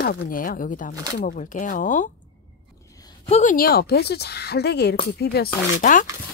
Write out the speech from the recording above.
화분이에요. 여기다 한번 심어 볼게요. 흙은요, 배수 잘 되게 이렇게 비볐습니다.